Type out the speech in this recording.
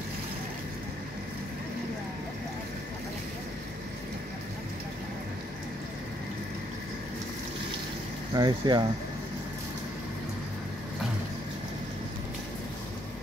Ayos siya.